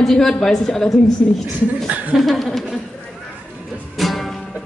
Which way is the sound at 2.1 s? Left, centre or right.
Centre.